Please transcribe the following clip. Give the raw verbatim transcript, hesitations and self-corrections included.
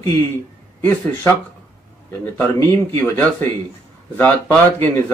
की इस शक यानी तरमीम की वजह से ज़ात पात के निज़ाम।